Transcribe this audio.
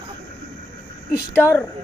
Star.